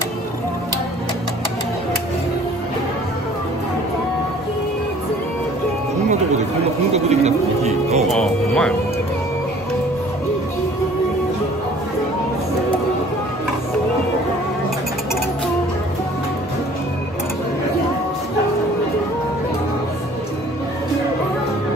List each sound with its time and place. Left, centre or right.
6.9 s speech: right
8.1 s speech: centre